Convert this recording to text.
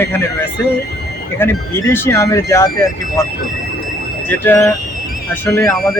এখানে রয়েছে। এখানে বিদেশি আমের জাতে আর কি ভরপুর, যেটা আসলে আমাদের।